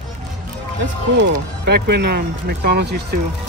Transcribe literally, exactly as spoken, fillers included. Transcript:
That's cool. Back when um, McDonald's used to